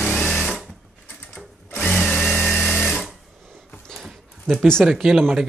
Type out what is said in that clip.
இந்த பிசுரை கீழே மடக்கி.